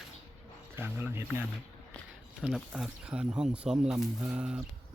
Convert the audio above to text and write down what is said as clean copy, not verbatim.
ช่างกำลังเฮ็ดงานครับ สำหรับอาคารห้องซ้อมลำครับ